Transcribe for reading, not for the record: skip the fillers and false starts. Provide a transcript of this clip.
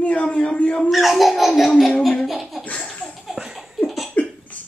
Meow, meow, meow, meow, meow, meow, meow, meow.